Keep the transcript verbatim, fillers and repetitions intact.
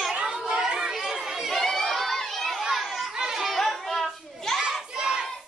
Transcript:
Yes!